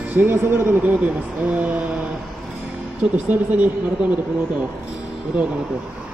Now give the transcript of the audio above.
シンガーソングライターのケンと言います。ちょっと久々に改めてこの歌を歌おうかなと。